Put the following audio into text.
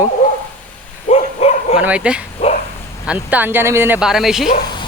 మనమైతే అంతా అంజన మీదనే భారం వేసి.